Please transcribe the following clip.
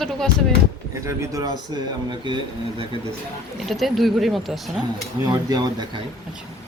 কতটুকু আছে ভাইয়া? এটার ভিতরে আছে, আপনাকে দেখাইতেছি। এটাতে 2 ভরির মতো আছে না? হ্যাঁ, আমি ওয়াট দিয়ে আবার দেখাই। আচ্ছা।